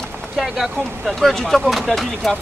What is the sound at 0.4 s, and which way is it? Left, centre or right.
Speech, centre.